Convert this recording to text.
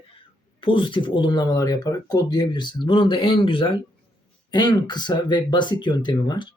Pozitif olumlamalar yaparak kodlayabilirsiniz. Bunun da en güzel, en kısa ve basit yöntemi var.